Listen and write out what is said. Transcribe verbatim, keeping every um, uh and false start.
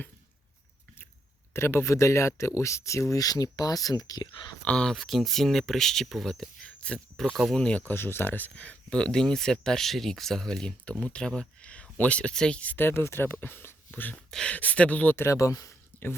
Треба видаляти ось ці лишні пасинки, а в кінці не прищіпувати. Це про кавуни я кажу зараз. Бо дині це перший рік взагалі. Тому треба. Ось оцей стебел треба. Боже, стебло треба.